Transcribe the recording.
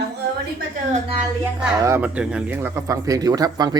เออวันนี้มาเจองานเลี้ยงค่ะ มันเจองานเลี้ยงเราก็ฟังเพลงถือว่าถ้าฟังเพลง